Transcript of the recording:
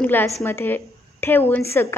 ग्लासमध्ये ठेवून सकाळ.